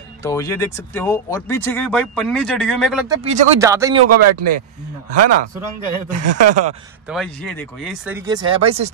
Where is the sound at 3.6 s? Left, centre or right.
Centre.